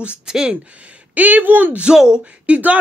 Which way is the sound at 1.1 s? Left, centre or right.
Right.